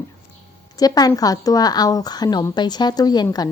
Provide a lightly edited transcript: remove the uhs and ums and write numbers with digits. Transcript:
เจ๊ปานขอตัวเอาขนมไปแช่ตู้เย็นก่อน